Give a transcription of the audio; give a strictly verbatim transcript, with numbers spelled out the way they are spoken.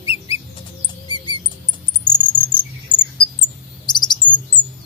(no speech)